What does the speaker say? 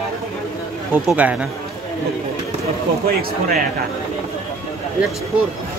Oppo का है ना? पोको X4 है का? X4।